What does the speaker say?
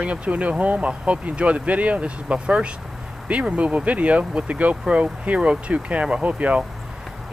Bring them to a new home. I hope you enjoy the video. This is my first bee removal video with the GoPro Hero 2 camera. I hope y'all